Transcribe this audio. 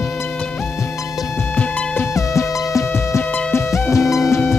(no speech)